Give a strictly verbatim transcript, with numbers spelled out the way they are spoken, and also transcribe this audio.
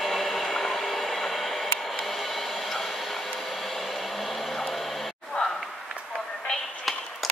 One.